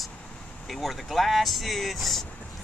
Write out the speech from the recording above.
They wore the glasses.